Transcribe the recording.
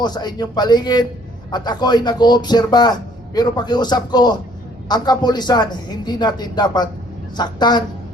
Sa inyong paligid at ako ay nag-oobserba, pero pakiusap ko, ang kapulisan hindi natin dapat saktan.